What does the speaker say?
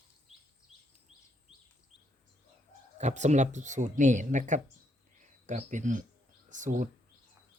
ครับสำหรับสูตรนี้นะครับ ก็เป็นสูตร